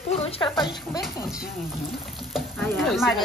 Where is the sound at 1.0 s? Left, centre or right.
Centre.